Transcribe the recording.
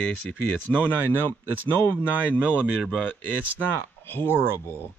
ACP. It's no 9 millimeter, but it's not horrible.